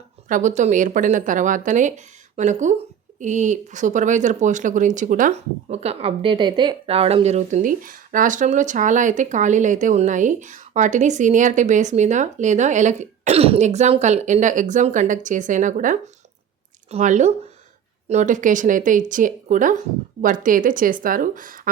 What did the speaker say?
ప్రభుత్వం ఏర్పడిన తర్వాతనే మనకు ఈ సూపర్వైజర్ పోస్టుల గురించి కూడా ఒక అప్డేట్ అయితే రావడం జరుగుతుంది. రాష్ట్రంలో చాలా అయితే ఖాళీలు అయితే ఉన్నాయి. వాటిని సీనియారిటీ బేస్ మీద లేదా ఎగ్జామ్ కండక్ట్ చేసైనా కూడా వాళ్ళు నోటిఫికేషన్ అయితే ఇచ్చి కూడా భర్తీ అయితే చేస్తారు.